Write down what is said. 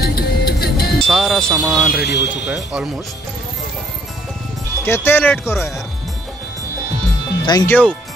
सारा सामान रेडी हो चुका है ऑलमोस्ट। କେତେ ଲେଟ୍ କର यार। Thank you.